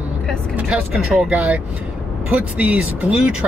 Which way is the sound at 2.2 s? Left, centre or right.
Right.